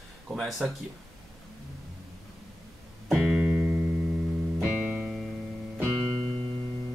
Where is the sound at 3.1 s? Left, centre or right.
Centre.